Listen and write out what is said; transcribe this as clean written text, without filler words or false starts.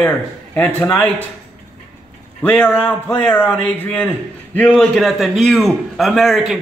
And tonight, lay around, play around, Adrian. You're looking at the new American